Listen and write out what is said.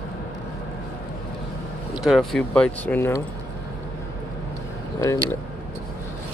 Got a few bites right now. I didn't let.